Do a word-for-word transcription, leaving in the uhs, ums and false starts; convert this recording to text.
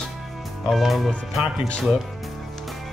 along with the packing slip.